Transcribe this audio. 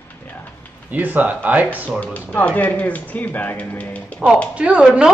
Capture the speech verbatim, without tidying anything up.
Yeah. You thought Ike's sword was big. Oh, dude, he was teabagging me. Oh, dude, no.